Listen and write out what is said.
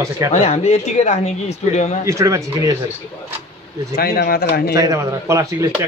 अनि हामीले यत्तिकै राख्ने कि स्टुडियोमा? स्टुडियोमा झिक्ने यसरी। चाहिँदा मात्र राख्ने। चाहिँदा मात्र प्लास्टिकले।